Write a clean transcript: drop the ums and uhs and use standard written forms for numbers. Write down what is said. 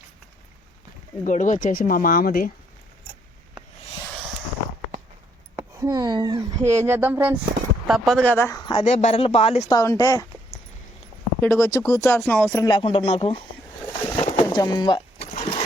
గొడుగు వచ్చేసి మా మామది. ఏం చేద్దాం ఫ్రెండ్స్, తప్పదు కదా. అదే బర్రెలు పాలు ఇస్తూ ఉంటే ఇక్కడికి వచ్చి కూర్చోవాల్సిన అవసరం లేకుండా నాకు కొంచెం.